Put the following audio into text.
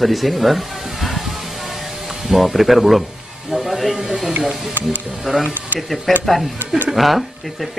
Di sini, Bang? Mau prepare belum? Gitu. Torang kecepetan. Hah? Kecepetan.